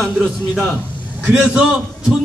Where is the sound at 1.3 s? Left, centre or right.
Centre.